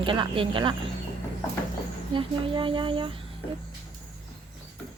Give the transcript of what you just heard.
กันละเล่นกันละ ยายายายายา